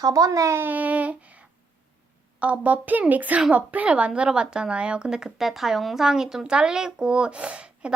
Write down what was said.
저번에 머핀 믹스로 머핀을 만들어 봤잖아요. 근데 그때 다 영상이 좀 잘리고.